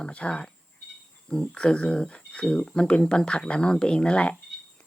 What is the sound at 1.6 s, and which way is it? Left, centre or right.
Speech, left.